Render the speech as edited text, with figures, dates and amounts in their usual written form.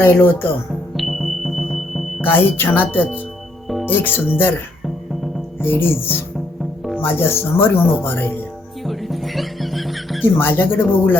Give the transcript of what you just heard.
राहिलो होतो. काही क्षणातच एक सुंदर लेडीज माझ्या समोर येऊन उभा राहिली. ती माझ्याकडे बघू.